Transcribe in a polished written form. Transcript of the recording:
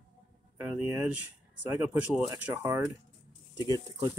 Right on the edge. So I got to push a little extra hard to get to click.